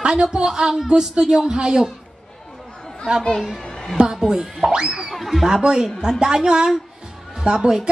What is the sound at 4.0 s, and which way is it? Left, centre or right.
A woman's voice, centre.